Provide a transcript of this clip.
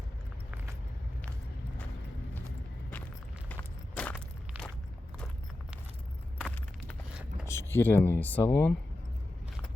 Шкіряний салон.